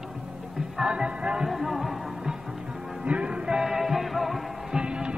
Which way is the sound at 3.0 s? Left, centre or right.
Right.